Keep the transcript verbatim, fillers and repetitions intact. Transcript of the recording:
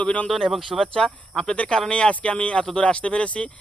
অভিনন্দন এবং শুভেচ্ছা। আপনাদের কারণেই আজকে আমি এত দূর আসতে পেরেছি।